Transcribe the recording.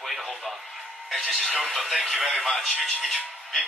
Way to hold on. This is Gunther. Thank you very much. It's